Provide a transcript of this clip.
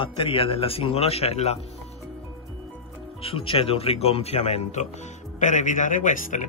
Batteria della singola cella succede un rigonfiamento. Per evitare questo,